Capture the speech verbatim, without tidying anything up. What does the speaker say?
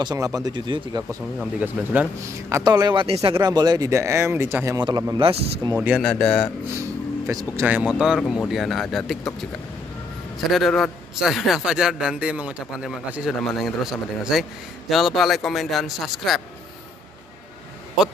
nol delapan tujuh tujuh tiga nol enam tiga sembilan sembilan, atau lewat Instagram boleh di D M di Cahya Motor delapan belas, kemudian ada Facebook Cahya Motor, kemudian ada TikTok juga. Saya Saya Fajar dan tim mengucapkan terima kasih sudah menonton terus sampai dengan saya. Jangan lupa like, komen, dan subscribe.